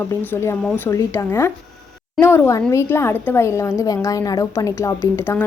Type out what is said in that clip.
அப்படின்னு சொல்லி அம்மாவும் சொல்லிட்டாங்க. இன்னும் ஒரு 1 வீக்கில் அடுத்த வயலில் வந்து வெங்காயம் நடவு பண்ணிக்கலாம் அப்படின்ட்டு தாங்க.